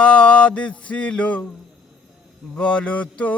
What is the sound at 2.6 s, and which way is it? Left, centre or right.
Male singing, centre.